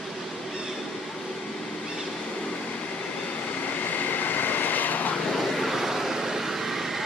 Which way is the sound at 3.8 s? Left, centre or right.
Left.